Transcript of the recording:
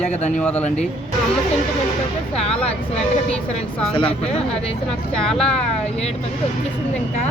ధన్యవాదాలండి. అమ్మ సెంటిమెంట్ అయితే చాలా ఎక్సలెంట్గా తీసారండి సాంగ్ అయితే. అదైతే నాకు చాలా ఏడుపు అయితే వచ్చేసింది ఇంకా.